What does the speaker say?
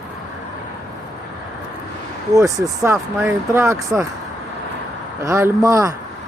Ось і Саф на Інтраксах, гальма.